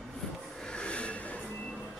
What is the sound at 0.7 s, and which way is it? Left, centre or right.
Train, left.